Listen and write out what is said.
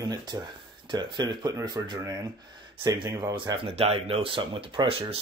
Unit to finish putting refrigerant in. Same thing if I was having to diagnose something with the pressures.